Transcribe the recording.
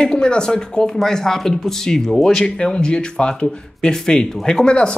Recomendação é que compre o mais rápido possível. Hoje é um dia de fato perfeito. Recomendação.